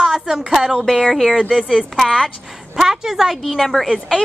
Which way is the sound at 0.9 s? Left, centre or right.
Centre.